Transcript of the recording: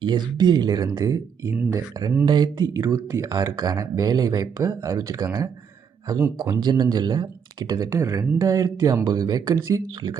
எஸ்பிஐலேருந்து இந்த 2026க்கான வேலைவாய்ப்பை அறிவிச்சிருக்காங்க. அதுவும் கொஞ்சம் நஞ்சம் இல்லை, கிட்டத்தட்ட 2050 வேக்கன்சி சொல்லியிருக்காங்க.